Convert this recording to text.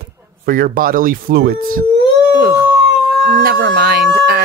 for your bodily fluids. Ugh. Never mind.